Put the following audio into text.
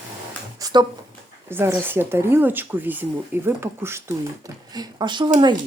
Стоп! Зараз я тарілочку візьму, і ви покуштуєте. А що вона їсть?